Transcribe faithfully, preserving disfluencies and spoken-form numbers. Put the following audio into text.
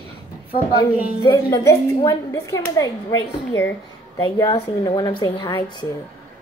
Football game. This, no, this one, this camera that right here that y'all seen, the one I'm saying hi to.